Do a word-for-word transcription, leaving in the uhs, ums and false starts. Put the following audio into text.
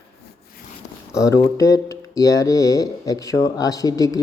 Rotate ইয়ারে একশো আশি ডিগ্রি।